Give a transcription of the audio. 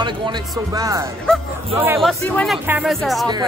Want to go on it so bad. Okay, we'll see when the cameras are off.